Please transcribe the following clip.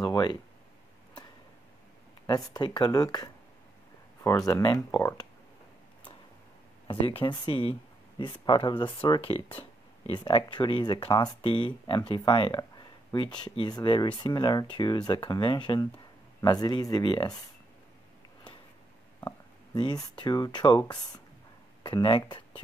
The way. Let's take a look for the main board. As you can see, this part of the circuit is actually the Class D amplifier, which is very similar to the convention Mazzilli ZVS. These two chokes connect